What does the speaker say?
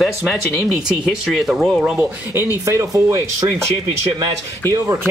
Best match in MDT history at the Royal Rumble in the Fatal 4-Way Extreme Championship match. He overcame